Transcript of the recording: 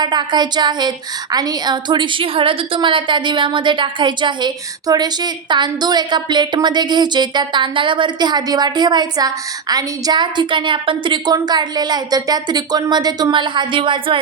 टाकायचे आहेत आणि थोडीशी हळद तुम्हाला त्या दिव्यामध्ये टाकायची आहे. थोडेसे तांदूळ एका प्लेटमध्ये घ्यायचे, त्या तांदळावरती हा दिवा ठेवायचा आणि ज्या ठिकाणी आपण त्रिकोण काढलेला आहे तर त्या त्रिकोणमध्ये तुम्हाला हा दिवा जो आहे.